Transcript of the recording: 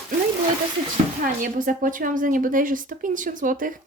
No i były dosyć tanie, bo zapłaciłam za nie bodajże 150 zł.